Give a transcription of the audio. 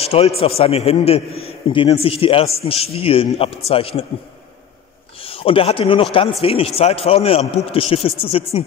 Stolz auf seine Hände, in denen sich die ersten Schwielen abzeichneten. Und er hatte nur noch ganz wenig Zeit, vorne am Bug des Schiffes zu sitzen.